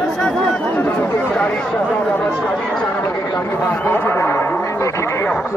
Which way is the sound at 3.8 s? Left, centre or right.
Left.